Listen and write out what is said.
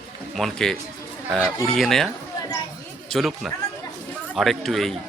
মনকে উড়িয়ে নেয়া। চলুক না আর একটু এই।